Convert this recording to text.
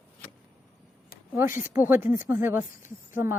Ваші спогади не змогли вас зламати.